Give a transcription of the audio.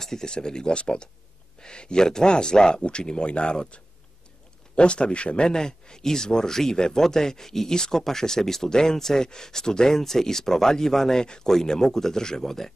Se, veli Gospod. Jer dva zla učini moj narod. Ostaviše mene, izvor žive vode, i iskopaše sebi studence, studence isprovaljivane, koji ne mogu da drže vode.